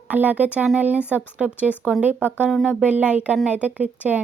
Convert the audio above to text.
అలాగే ఛానల్ని సబ్స్క్రైబ్ చేసుకోండి. పక్కనున్న బెల్ ఐకాన్ అయితే క్లిక్ చేయండి.